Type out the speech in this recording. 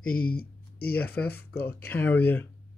EFF, got a carrier.